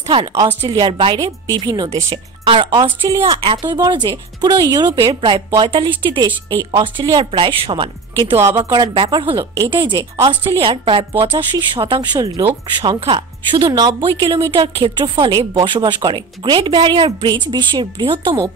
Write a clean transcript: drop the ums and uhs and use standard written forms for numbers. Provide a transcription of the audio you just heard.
অস্ট্রেলিয়ার বাইরে বিভিন্ন দেশে। আর অস্ট্রেলিয়া এতই বড় যে পুরো ইউরোপের প্রায় 45টি দেশ এই অস্ট্রেলিয়ার প্রায় সমান। কিন্তু অবাক করার ব্যাপার হলো এটাই যে অস্ট্রেলিয়ার প্রায় 85% লোক সংখ্যা শুধু 90 কিলোমিটার ক্ষেত্রফলে বসবাস করে। Great barrier bridge বিশ্বের বৃহত্তম।